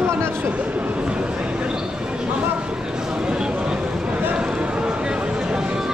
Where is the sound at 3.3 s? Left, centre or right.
Right.